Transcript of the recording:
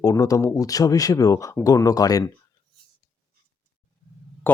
অন্যতম উৎসব হিসেবেও গণ্য করেন।